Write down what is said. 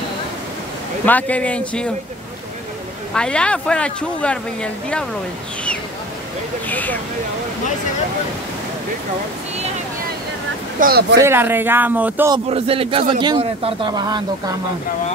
Más que bien chido. Allá fuera Sugar y el diablo. Sí, la regamos. Todo por hacerle caso a quién. Por estar trabajando, cama.